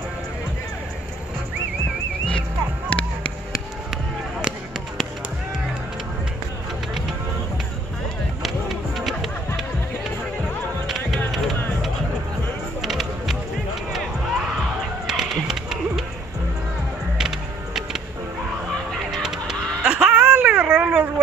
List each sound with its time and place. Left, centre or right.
2.9 s a sound: centre
4.4 s a sound: centre
8.4 s basketball bounce: centre
10.9 s music: centre
12.8 s music: centre
13.9 s basketball bounce: centre
17.2 s music: centre
18.9 s fowl: centre
20.3 s baby cry: centre